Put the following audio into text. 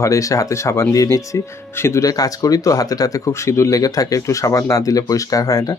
ঘরে এসে হাতে সাবান দিয়ে নিচ্ছি। সিঁদুরে কাজ করি তো, হাতে টাতে খুব সিঁদুর লেগে থাকে, একটু সাবান না দিলে পরিষ্কার হয় না।